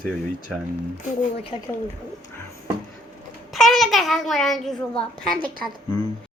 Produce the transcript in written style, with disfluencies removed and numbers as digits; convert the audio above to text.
여희찬. 이거 자전거. 파란 색깔 자전거 나한테 줘봐. 파란색 자전거.